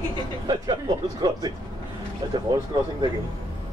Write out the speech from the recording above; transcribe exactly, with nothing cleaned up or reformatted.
अच्छा, horse crossing, अच्छा horse crossing था कहीं।